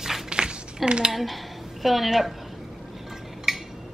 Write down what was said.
And then filling it up.